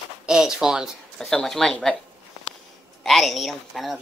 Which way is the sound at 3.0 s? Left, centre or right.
Centre.